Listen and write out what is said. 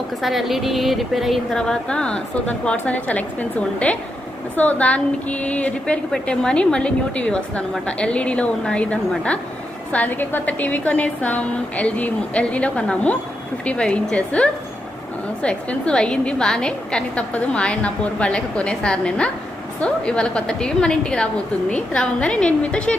ఒకసారి LED repair అయిన తర్వాత సో దాని పార్ట్స్ అనేవి చాలా ఎక్స్పెన్సివ్ ఉంటాయి. సో దానికి రిపేర్కి పెట్టేమని మళ్ళీ న్యూ టీవీ వస్తుంది అనమాట, ఎల్ఈడిలో ఉన్న ఇదనమాట. సో అందుకే కొత్త టీవీ కొనేసాం. ఎల్జీలో కొన్నాము, 55 inches. So expensive అయ్యింది బాగానే, కానీ తప్పదు, మా ఆయన నా పోరు పడలేక కొనేసారు నిన్న. సో ఇవాళ కొత్త టీవీ మన ఇంటికి రాబోతుంది. రావంగానే నేను మీతో షేర్